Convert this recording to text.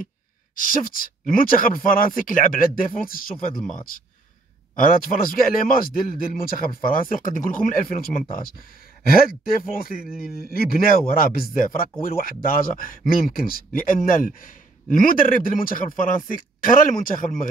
شفت المنتخب الفرنسي كيلعب على ال défense. شوف هذا الماتش، أنا تفرجت كاع les matchs ديال المنتخب الفرنسي، وقد نقول لكم من 2018 هاد ال défense اللي بناو راه بزاف، راه قوي لواحد الدرجة ما يمكنش، لأن المدرب ديال المنتخب الفرنسي قرا المنتخب المغربي.